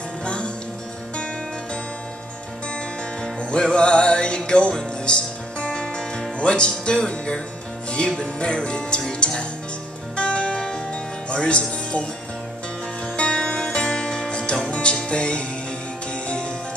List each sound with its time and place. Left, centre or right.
0.2 s music: left
3.2 s music: left
13.0 s music: left